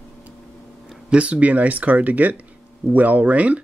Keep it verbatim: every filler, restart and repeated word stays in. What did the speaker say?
This would be a nice card to get. Walrein.